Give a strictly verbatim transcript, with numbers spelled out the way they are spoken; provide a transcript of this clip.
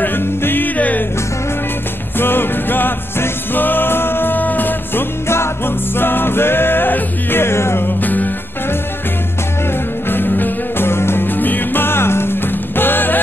Indeed. Some got six months, some got one solid year. Me and my buddy.